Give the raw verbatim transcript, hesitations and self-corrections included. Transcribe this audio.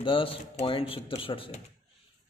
दस पॉइंट सड़सठ से।